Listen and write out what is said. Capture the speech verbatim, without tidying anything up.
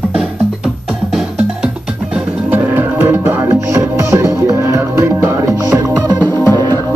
Everybody shake, shake, everybody shake.